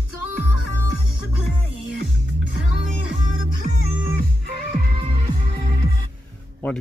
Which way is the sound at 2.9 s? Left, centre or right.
Right.